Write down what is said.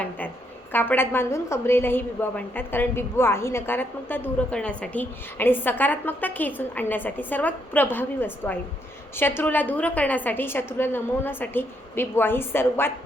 बांधतात. कापडात बांधून कमरेलाही बिबवा बांधतात, कारण बिबवा ही नकारात्मकता दूर करण्यासाठी आणि सकारात्मकता खेचून आणण्यासाठी सर्वात प्रभावी वस्तू आहे. शत्रूला दूर करण्यासाठी, शत्रूला नमवण्यासाठी बिबवा ही सर्वात.